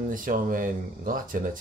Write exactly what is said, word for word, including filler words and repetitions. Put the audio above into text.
시험인가? 쟤네.